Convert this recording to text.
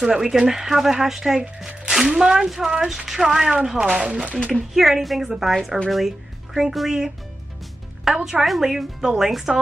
So that we can have a hashtag montage try on haul. You can hear anything because the bags are really crinkly. I will try and leave the links to all